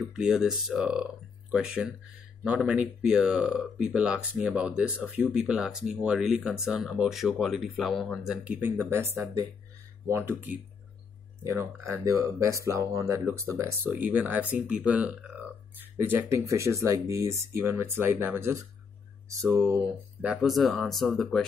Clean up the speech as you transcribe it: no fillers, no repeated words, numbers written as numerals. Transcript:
To clear this question. Not many people ask me about this. A few people ask me who are really concerned about show quality flowerhorns and keeping the best that they want to keep, you know, and the best flowerhorn that looks the best. So even I've seen people rejecting fishes like these even with slight damages. So that was the answer of the question.